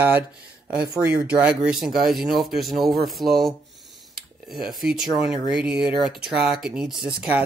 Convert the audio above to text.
For your drag racing guys, you know, if there's an overflow feature on your radiator at the track, it needs this cat.